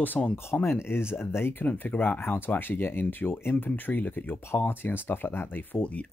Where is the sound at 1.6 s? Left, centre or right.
Left.